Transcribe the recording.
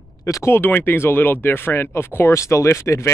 It's cool doing things a little different. Of course, the lifted